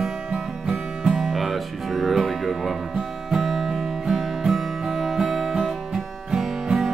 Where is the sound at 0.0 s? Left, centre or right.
Centre.